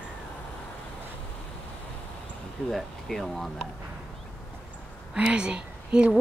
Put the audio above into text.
Look at that tail on that. Where is he? He's